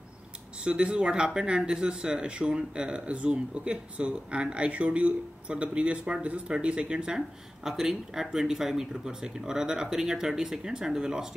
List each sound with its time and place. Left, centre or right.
0.6 s speech: right